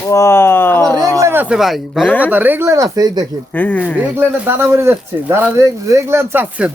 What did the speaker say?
আবার রেগলেন আছে ভাই, ভালো কথা, রেগলেন আছে, এই দেখেন রেগলেনের দানা ভরে যাচ্ছে। যারা রেগলেন চাচ্ছেন।